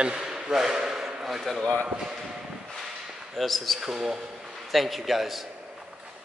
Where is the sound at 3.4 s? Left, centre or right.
Centre.